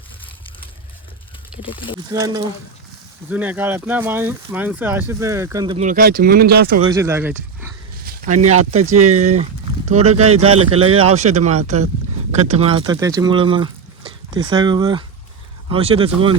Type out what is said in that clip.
मित्रांनो, जुन्या काळात ना माणसं असेच कंदमुळं खायची म्हणून जास्त वर्ष जागायचे. आणि आत्ताचे थोडं काही झालं का लगेच औषधं मारतात, खतं मारतात, त्याच्यामुळं मग ते सर्व औषधच होऊन.